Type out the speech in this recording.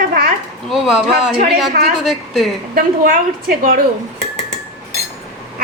ভাত। ও বাবা, হেভি লাগছে তো দেখতে, একদম ধোয়া উঠছে গরম।